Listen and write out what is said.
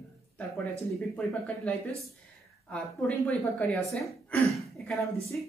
তারপরে আছে lipid পরিপাককারী lipase, আর protein পরিপাককারী আছে এখানে আমি দিছি।